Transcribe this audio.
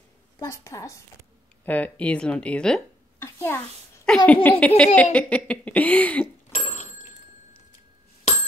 Was passt? Esel und Esel. Ach ja, hab ich nicht gesehen.